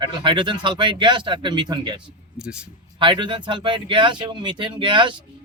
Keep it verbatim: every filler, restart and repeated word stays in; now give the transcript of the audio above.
একটা hydrogen sulphide gas আর একটা methane gas. জি sir. Hydrogen sulphide gas এবং মিথেন গ্যাস।